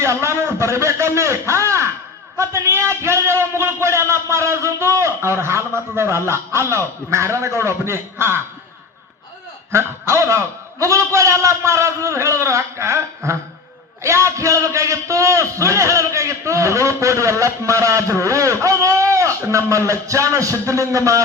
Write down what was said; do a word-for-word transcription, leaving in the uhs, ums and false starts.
ಎಲ್ಲಾನು ಬರ್ಬೇಕಲ್ಲಿ. ಹಾ, ಮತ್ತೆ ನೀ ಯಾಕೆ ಹೇಳಿದೆವ ಮುಗುಳ್ಕೋಡಿ ಅಲ್ಲಪ್ಪ ಮಹಾರಾಜಂದು? ಅವ್ರ ಹಾಲು ಮತದವ್ರು ಅಲ್ಲ. ಅಲ್ಲ ಅವ್ರು. ನಾರಾಯಣಗೌಡ ಒಬ್ಬನೇ. ಹಾ, ಹೌದೌದು. ಮುಗುಳ್ಕೋಡಿ ಅಲ್ಲಪ್ಪ ಮಹಾರಾಜ ಹೇಳಿದ್ರು ಅಕ್ಕ. ಹ. ಯಾಕೆ ಹೇಳ್ಬೇಕಾಗಿತ್ತು? ಸುಳ್ಳು ಹೇಳ್ಬೇಕಾಗಿತ್ತು. ಮುಗುಳುಕೋಡಿ ಯಲ್ಲಪ್ಪ ಮಹಾರಾಜರು ಹೌದು. ನಮ್ಮ ಲಚ್ಚಾಣ ಸಿದ್ಧಲಿಂಗ.